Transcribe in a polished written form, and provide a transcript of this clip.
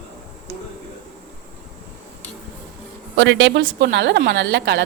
ஒரு டேபிள் ஸ்பூனால் நம்ம நல்லா கலந்து.